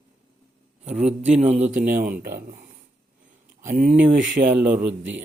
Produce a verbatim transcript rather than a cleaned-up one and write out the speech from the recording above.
వృద్ధి నొందుతూనే ఉంటారు. అన్ని విషయాల్లో వృద్ధి.